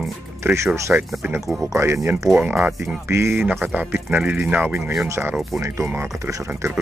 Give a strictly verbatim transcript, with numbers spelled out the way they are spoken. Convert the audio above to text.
Treasure site na pinaghuhukayan. Yan po ang ating pinakatapik na lilinawin ngayon sa araw po na ito, mga ka-treasure hunter.